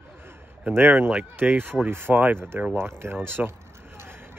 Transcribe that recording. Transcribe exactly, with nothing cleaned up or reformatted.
And they're in like day forty-five of their lockdown. So.